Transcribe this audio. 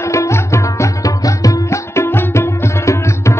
(no speech)